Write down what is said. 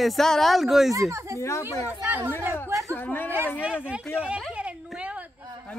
Besar algo, dice. Mira, pues, al menos en ese sentido. Él quiere nuevo. Al